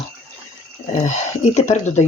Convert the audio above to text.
І тепер додаю.